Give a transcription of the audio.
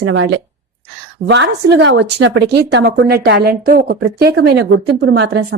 వాళ్లే. వారసులుగా వచ్చినప్పటికీ తమకున్న టాలెంట్ తో ఒక ప్రత్యేకమైన గుర్తింపును మాత్రం.